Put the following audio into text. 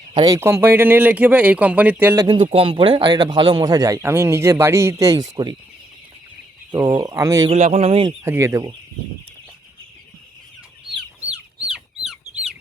আর এই কোম্পানিটা নিলে কী হবে, এই কোম্পানির তেলটা কিন্তু কম পড়ে আর এটা ভালো মশা যায়। আমি নিজে বাড়িতে ইউজ করি। তো আমি এইগুলো এখন আমি লাগিয়ে দেবো।